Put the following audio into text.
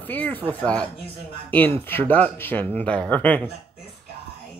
Interferes with that introduction there. Let this guy.